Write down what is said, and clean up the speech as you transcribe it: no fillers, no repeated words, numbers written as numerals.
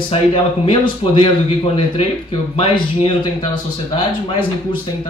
Saí dela com menos poder do que quando entrei, porque mais dinheiro tem que estar na sociedade, mais recursos tem que estar.